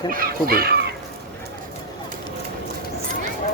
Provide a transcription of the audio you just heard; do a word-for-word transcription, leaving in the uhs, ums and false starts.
খুবই।